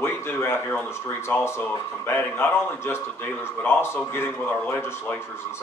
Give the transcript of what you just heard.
We do out here on the streets also of combating not only just the dealers, but also getting with our legislatures and